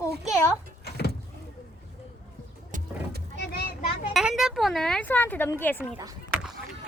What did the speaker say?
올게요. 네, 나한테 핸드폰을 수아한테 넘기겠습니다.